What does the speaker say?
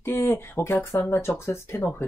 て、お客さんが直接手の触